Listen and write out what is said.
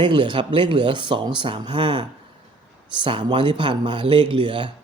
เลขเหลือครับ เลขเหลือ 235 3 วันที่ผ่านมาเลขเหลือ